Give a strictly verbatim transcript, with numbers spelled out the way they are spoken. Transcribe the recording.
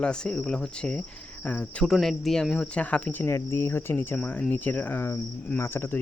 আছে, ওগুলো হচ্ছে ছোটো নেট দিয়ে আমি হচ্ছে half inch net দিয়ে হচ্ছে নিচের নিচের মাচাটা তৈরি।